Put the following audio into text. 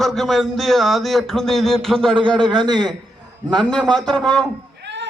ఏంది, అది ఎట్లుంది, ఇది ఎట్లుంది అడిగాడు. కానీ నన్నే మాత్రము.